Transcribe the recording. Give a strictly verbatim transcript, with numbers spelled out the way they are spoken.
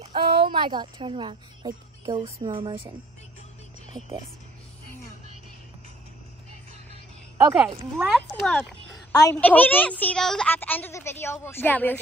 Oh my god, turn around. Like, go slow motion. Like this. Okay, let's look. I'm If you didn't hoping. see those at the end of the video, we'll show you Yeah, we'll again.